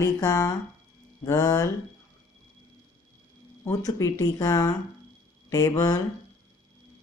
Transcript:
बालिका, गर्ल। उत्पीठिका, टेबल।